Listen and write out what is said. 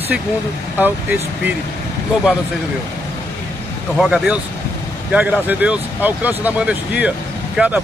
Segundo ao Espírito. Louvado seja Deus. Eu rogo a Deus que a graça de Deus alcance na manhã deste dia cada